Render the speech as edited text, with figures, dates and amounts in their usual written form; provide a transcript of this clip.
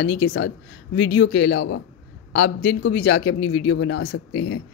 के साथ वीडियो के अलावा आप दिन को भी जाके अपनी वीडियो बना सकते हैं।